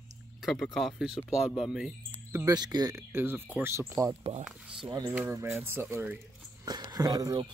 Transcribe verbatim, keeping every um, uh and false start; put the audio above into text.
Cup of coffee supplied by me. The biscuit is, of course, supplied by Suwannee River Man Cutlery. Not a real.